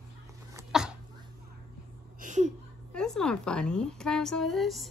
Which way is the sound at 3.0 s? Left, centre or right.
Centre.